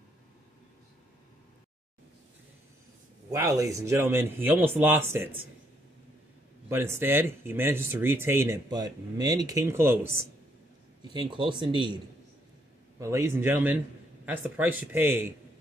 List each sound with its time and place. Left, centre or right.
3.3 s speech: centre
6.7 s speech: centre
13.0 s speech: centre